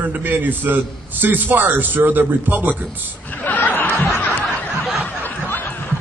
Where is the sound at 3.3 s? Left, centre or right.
Left.